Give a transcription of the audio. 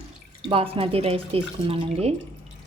Basmati rice తీసుకున్నానండి.